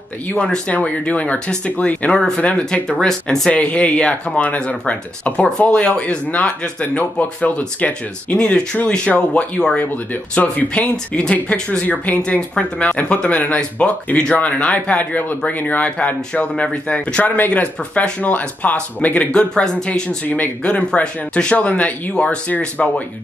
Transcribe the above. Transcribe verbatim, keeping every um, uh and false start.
that you understand what you're doing artistically in order for them to take the risk and say, hey, yeah, come on as an apprentice. A portfolio is not just a notebook filled with sketches. You need to truly show what you are able to do. So if you paint, you can take pictures of your paintings, print them out, and put them in a nice book. If you draw on an iPad, you're able to bring in your iPad and show them everything. But try to make it as professional as possible. Make it a good presentation so you make a good impression to show them that you are serious about what you